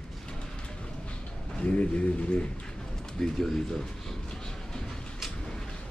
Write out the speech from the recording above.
Dini, dini, dini. Video dito.